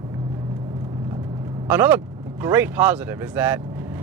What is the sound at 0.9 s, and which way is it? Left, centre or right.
Vehicle, centre.